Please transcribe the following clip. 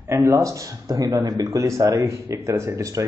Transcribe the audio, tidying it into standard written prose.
And last तो इन्होंने बिल्कुल ही सारे ही एक तरह से डिस्ट्रॉय।